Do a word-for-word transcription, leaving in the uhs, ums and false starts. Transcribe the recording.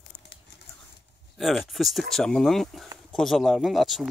Evet, fıstık çamının kozalarının açılması.